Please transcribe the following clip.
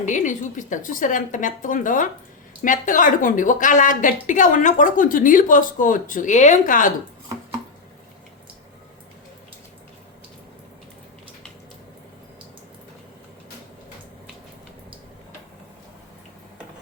నేను చూపిస్తాను. చూసారా ఎంత మెత్తగా ఉందో? మెత్తగా ఆడుకోండి. ఒకవేళ గట్టిగా ఉన్నా కూడా కొంచెం నీళ్ళు పోసుకోవచ్చు, ఏం కాదు.